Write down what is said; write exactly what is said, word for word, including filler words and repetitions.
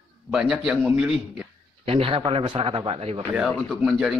Banyak yang memilih. Yang diharapkan oleh masyarakat apa dari Bapak? Ya, untuk menjaring.